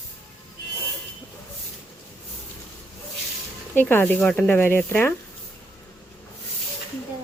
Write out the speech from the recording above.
ഈ ഖാദി കോട്ടന്റെ വില എത്ര?